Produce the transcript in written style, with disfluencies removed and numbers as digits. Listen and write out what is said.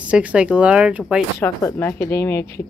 Looks like large white chocolate macadamia.